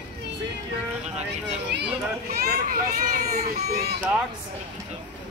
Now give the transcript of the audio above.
Sehen wir eine relativ schnelle Klasse, nämlich den Darks.